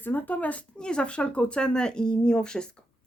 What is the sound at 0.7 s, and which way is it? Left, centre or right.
Speech, left.